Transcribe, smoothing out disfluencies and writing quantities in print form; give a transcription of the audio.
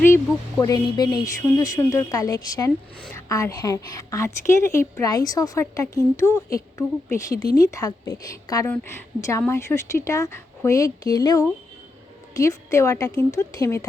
Pre book করে নেবেন এই সুন্দর সুন্দর কালেকশান। আর হ্যাঁ, আজকের এই প্রাইস অফারটা কিন্তু একটু বেশি দিনই থাকবে, কারণ জামাই ষষ্ঠীটা হয়ে গেলেও গিফট দেওয়াটা কিন্তু থেমে।